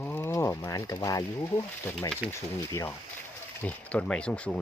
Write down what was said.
หมานกะว่าอยู่ ต้นไม้สูงๆ นี่พี่น้อง นี่ต้นไม้สูงๆ